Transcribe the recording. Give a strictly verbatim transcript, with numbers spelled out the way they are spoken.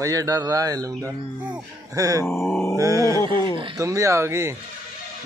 भैया डर रहा है लौंडा। तुम भी आओगी?